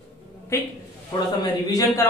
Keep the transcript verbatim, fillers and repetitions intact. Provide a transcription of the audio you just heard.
ठीक, थोड़ा सा मैं रिवीजन करा।